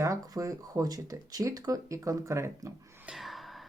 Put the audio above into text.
Як ви хочете, чітко і конкретно.